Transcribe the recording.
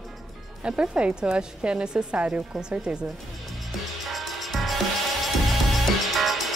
É perfeito, eu acho que é necessário, com certeza.